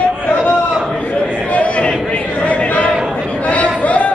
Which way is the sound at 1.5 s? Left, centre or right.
Left.